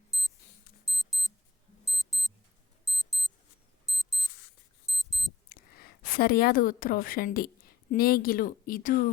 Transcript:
ಸರಿಯಾದ ಉತ್ತರ option D ನೇಗಿಲು. ಇದು.